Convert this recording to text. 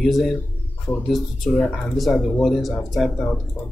Using for this tutorial, and these are the wordings I've typed out for.